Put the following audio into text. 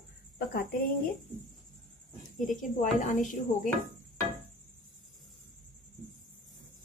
पकाते रहेंगे। ये देखिए बॉयल आने शुरू हो गए।